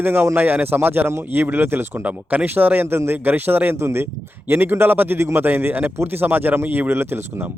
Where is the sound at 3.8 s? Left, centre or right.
Right.